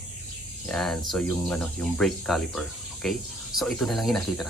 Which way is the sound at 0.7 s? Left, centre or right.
Centre.